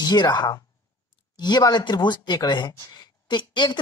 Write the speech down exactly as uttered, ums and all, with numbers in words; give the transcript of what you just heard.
ये रहा, ये वाले त्रिभुज एक रहे। तो एक।